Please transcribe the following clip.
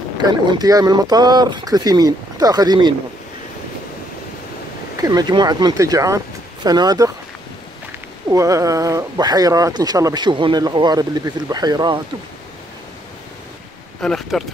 كان وانت جاي من المطار تلف يمين، تاخذ يمين. مجموعة منتجعات، فنادق وبحيرات. ان شاء الله بتشوفون القوارب اللي في البحيرات. أنا اخترت.